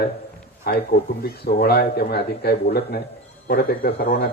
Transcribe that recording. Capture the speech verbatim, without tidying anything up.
हा एक कौटुंबिक सोहळा आहे, त्यामुळे अधिक काही बोलत नाही. परत एकदा सर्वांना.